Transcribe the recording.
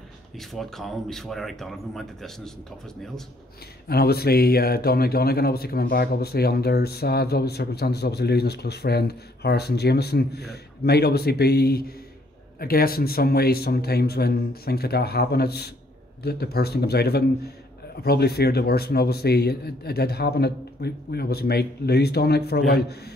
He's fought Colin, he's fought Eric Donovan, went the distance and tough as nails. And obviously Dominic Donegan obviously coming back, obviously under sad circumstances, obviously losing his close friend Harrison Jameson. Yeah. Might obviously be, I guess in some ways sometimes when things like that happen, it's the person comes out of it, and I probably feared the worst when obviously it did happen that we obviously might lose Dominic for a while.